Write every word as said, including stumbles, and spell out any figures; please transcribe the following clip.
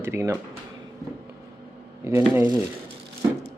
வச்சிருக்கீங்கன்னா இது என்ன இது?